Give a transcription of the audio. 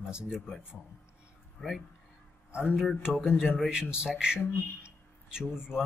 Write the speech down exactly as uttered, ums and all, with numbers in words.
Messenger platform, right? Under token generation section, choose one.